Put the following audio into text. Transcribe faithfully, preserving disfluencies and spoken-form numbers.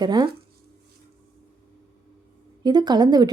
இது கலந்து விட்டு.